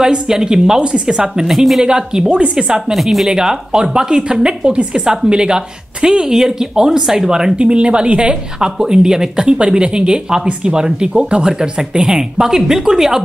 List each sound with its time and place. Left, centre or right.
0.0 s speech: right
1.4 s speech: centre
1.8 s speech: right
2.5 s speech: centre
3.0 s speech: centre
3.3 s speech: right
6.1 s speech: centre
7.5 s speech: right
8.5 s speech: right
11.1 s speech: right; by 13.2 s centre